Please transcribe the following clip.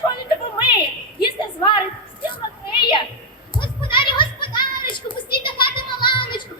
Ходити помиє, їсти зварить, стіл накриє. Господарю, господарочку, пустіть до хати Маланочку.